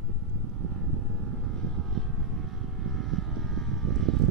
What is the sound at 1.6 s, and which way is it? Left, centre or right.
Vehicle, centre.